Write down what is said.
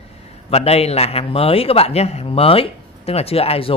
Và đây là hàng mới các bạn nhé, hàng mới, tức là chưa ai dùng.